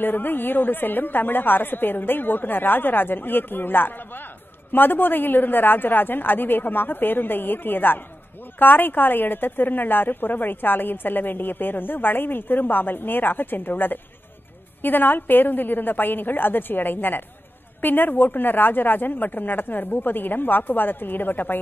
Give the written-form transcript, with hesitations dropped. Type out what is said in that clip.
இருந்து ஈரோடு செல்லும் தமிழக அரசு பேருந்தை ஓட்டுநர் ராஜராஜன் இயக்கியுள்ளார். மதுபோதையில் இருந்த ராஜராஜன் அதிவேகமாக பேருந்தை இயக்கியதால் காரைக்காலை அடுத்த திருநள்ளாறு புறவழிச்சாலையில் செல்ல வேண்டிய பேருந்து வளைவில் திரும்பாமல் நேராக சென்றுள்ளது. இதனால் பேருந்தில் இருந்த பயணிகள் அதிர்ச்சியடைந்தனர். பின்னர் ஓட்டுநர் ராஜராஜன் மற்றும் நடத்துனர் பூபதியிடம் வாக்குவாதத்தில் ஈடுபட்ட